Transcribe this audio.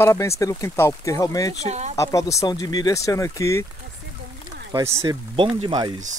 Parabéns pelo quintal, porque realmente a produção de milho este ano aqui vai ser bom demais.